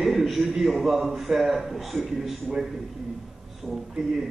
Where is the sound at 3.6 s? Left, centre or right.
Centre.